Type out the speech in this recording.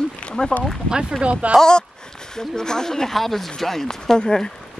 On my phone. I forgot that. Oh! The flashlight I have is giant. Okay.